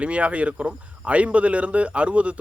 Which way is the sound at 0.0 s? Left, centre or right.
Right.